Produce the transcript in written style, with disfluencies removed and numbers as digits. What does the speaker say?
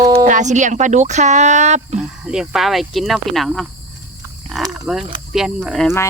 ลาสิเลี้ยงปลาดุกครับ เลี้ยงปลาไว้กินเนาะพี่น้องเนาะ เบิ่งเปลี่ยนใหม่